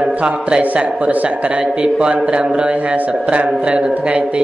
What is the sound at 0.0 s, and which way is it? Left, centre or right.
Speech, right.